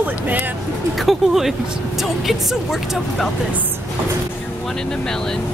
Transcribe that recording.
It, man. Cool it. Don't get so worked up about this. You're one in a melon.